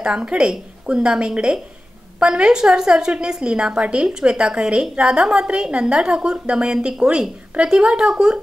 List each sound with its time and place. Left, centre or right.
0.0 s a woman's voice: right